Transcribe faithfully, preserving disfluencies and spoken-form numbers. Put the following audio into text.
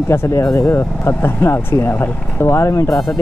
कैसे ले रहा देखो, खतरनाक सीन है भाई। दोबारा मिनट रास्ता।